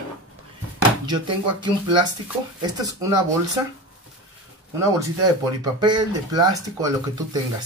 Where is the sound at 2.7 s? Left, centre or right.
Centre.